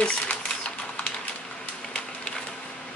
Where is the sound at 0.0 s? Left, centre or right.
Left.